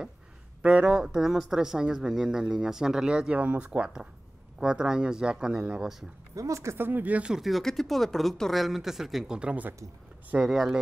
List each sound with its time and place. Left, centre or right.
0.6 s speech: right
0.8 s speech: centre
6.3 s speech: right
6.8 s speech: right
7.2 s speech: centre
9.4 s speech: right
10.4 s speech: centre